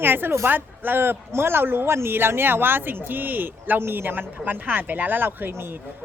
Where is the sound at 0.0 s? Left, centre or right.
Right.